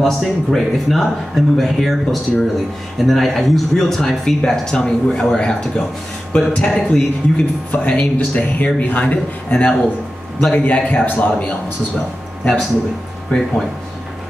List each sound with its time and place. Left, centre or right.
0.0 s speech: centre; by 11.5 s left
13.3 s speech: left